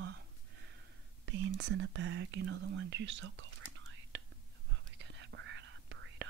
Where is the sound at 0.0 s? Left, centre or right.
Right.